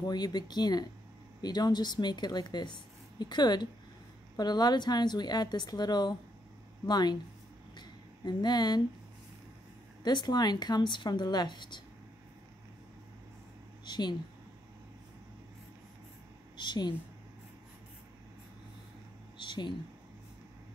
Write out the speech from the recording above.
Where you begin it. You don't just make it like this. You could, but a lot of times we add this little line. And then this line comes from the left. Shin, Shin, Shin.